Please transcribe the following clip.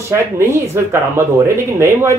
शायद नहीं इस वक्त करामद हो रहे, लेकिन नए मुआहिदा।